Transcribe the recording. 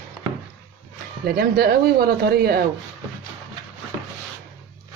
لا جامدة قوي ولا طرية قوي.